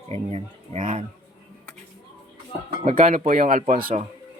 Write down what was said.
Ganyan. Yan. Magkano po yung Alfonso?